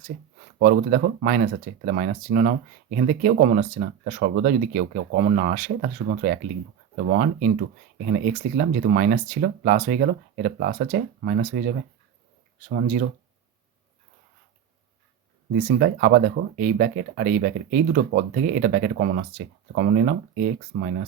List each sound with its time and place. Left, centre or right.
0.6 s speech: right
15.5 s speech: right